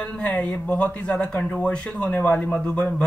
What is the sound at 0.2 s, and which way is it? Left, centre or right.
A man's voice, centre.